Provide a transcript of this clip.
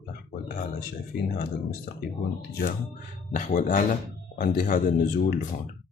نحو الأعلى. شايفين هذا المستقيم هون اتجاهه نحو الأعلى، وعندي هذا النزول لهون.